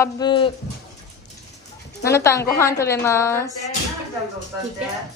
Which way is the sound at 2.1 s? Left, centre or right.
Centre.